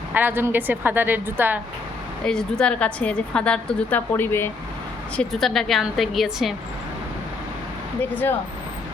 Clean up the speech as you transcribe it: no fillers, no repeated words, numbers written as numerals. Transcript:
আর একজন গেছে ফাদারের জুতা, এই যে জুতার কাছে, যে ফাদার তো জুতা পরিবে, সে জুতাটাকে আনতে গিয়েছে। দেখেছো?